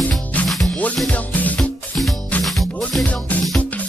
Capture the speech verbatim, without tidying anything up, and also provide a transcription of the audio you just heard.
Hold me down. Hold me down.